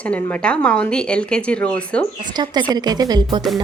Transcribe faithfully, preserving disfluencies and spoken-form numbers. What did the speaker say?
అనమాట. మా ఉంది LKG rose. Bus stop దగ్గరికి అయితే వెళ్ళిపోతున్నాం.